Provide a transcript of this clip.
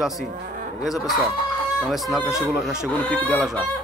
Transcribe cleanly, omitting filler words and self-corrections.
Assim, beleza, pessoal? Então é sinal que já chegou no pico dela já.